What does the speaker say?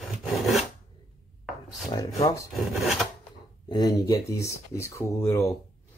Slide it across. And then you get these cool little